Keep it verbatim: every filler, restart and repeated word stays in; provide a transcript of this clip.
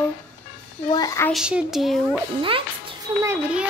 What I should do next for my video.